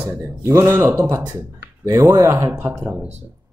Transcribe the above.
있어야 돼요. 이거는 어떤 파트? 외워야 할 파트라고 그랬어요.